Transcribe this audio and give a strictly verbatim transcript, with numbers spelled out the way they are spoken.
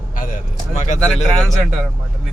అదే అదే మాకు అది తెలియదు దాన్ని ట్రాన్స్ కదా. అంటారు అనమాట.